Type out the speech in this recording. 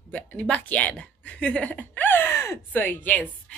Ni backyard. So yes.